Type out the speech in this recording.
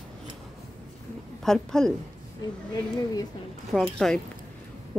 Purple. Red में भी है। Frock type.